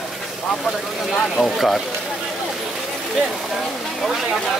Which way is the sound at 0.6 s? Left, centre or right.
Centre.